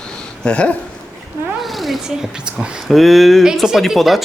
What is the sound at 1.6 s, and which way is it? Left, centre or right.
A woman's voice, centre.